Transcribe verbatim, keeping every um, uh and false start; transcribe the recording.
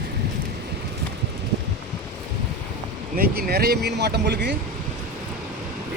இன்னைக்கு நிறைய மீன் மாட்டம் போலுக்கு.